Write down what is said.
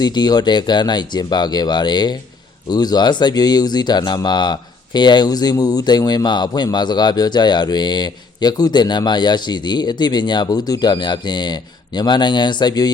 City Hotel ခန်း၌ကျင်းပခဲ့ပါတယ်။ဦးစွာစိုက်ပျိုးရေးဦးစီးဌာနမှခရိုင်ဦးစီးမှူးဦးသိန်းဝင်းမှအဖွင့်အမှာစကားပြောကြားရာတွင်ယခုသင်တန်းမှရရှိသည့်အသိပညာဗဟုသုတများဖြင့်မြန်မာနိုင်ငံစိုက်ပျိုး